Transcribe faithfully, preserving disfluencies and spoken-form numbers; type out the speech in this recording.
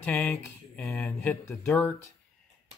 Tank and hit the dirt.